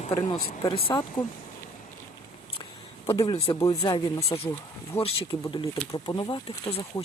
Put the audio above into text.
Переносить пересадку. Подивлюся, будуть зайві, насажу в горщики, буду літом пропонувати, хто захоче.